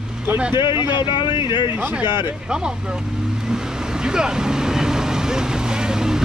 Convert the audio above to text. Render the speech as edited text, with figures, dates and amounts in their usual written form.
There you go, Darlene. There you she got it. Come on, girl. You got it.